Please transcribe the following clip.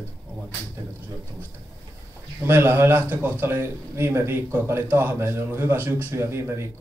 Oman yhteenvetosi ottelusta. No meillähän lähtökohta oli viime viikko, joka oli tahmeinen, oli ollut hyvä syksy ja viime viikko.